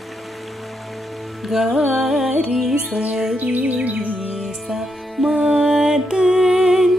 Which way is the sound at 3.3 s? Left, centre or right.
Right.